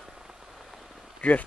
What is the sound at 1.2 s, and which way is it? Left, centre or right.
Speech, left.